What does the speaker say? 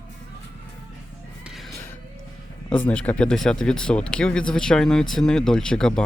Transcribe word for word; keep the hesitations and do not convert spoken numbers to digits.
Знижка п'ятдесят відсотків від звичайної ціни Dolce Gabbana.